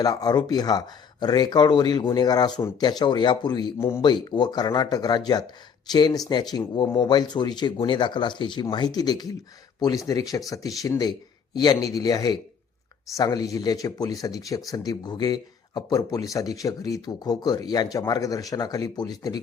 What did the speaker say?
आरोपी हा रेकॉर्डवरील गुन्हेगार असून त्याच्यावर यापूर्वी मुंबई व कर्नाटक राज्यात चेन स्नॅचिंग व मोबाईल चोरीचे गुन्हे दाखल असल्याची माहिती देखील पोलीस निरीक्षक सतीश शिंदे यांनी दिली आहे. सांगली जिल्ह्याचे पोलीस अधीक्षक संदीप घुगे, अप्पर पोलीस अधीक्षक रितू खोकर यांच्या मार्गदर्शनाखाली पोलीस निरीक्षक.